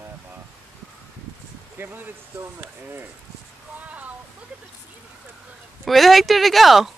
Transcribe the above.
Can't believe it's still in the air. Wow, look at the tea leaves that bloom. Where the heck did it go?